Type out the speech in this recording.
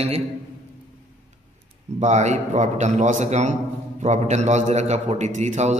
By profit and loss account, profit and loss दे रखा 43,000।